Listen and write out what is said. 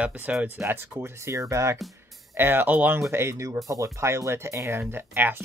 Episodes. That's cool to see her back. Along with a new Republic pilot and Ash.